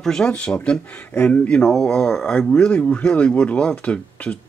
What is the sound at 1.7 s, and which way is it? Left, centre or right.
Speech, centre.